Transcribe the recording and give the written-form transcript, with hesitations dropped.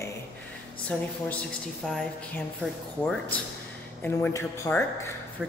7465 Canford Court in Winter Park for